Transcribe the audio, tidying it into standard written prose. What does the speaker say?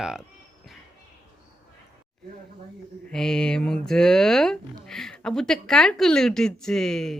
হে মুগ্ধ, আবুটা কার কোলে উঠেছে?